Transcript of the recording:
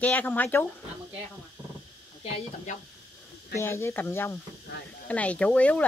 Tre không hả chú? Bằng tre không à? Bằng tre với tầm dông. Tre với tầm dông. Cái này chủ yếu là.